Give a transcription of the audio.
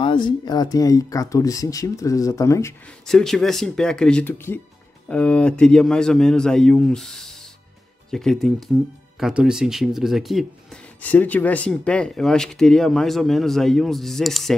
Ela tem aí 14 centímetros exatamente. Se ele tivesse em pé, acredito que teria mais ou menos aí uns... Já que ele tem 14 centímetros aqui. Se ele tivesse em pé, eu acho que teria mais ou menos aí uns 17.